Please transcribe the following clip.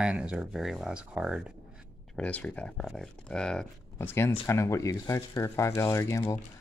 Is our very last card for this repack product. Once again, it's kind of what you expect for a $5 gamble.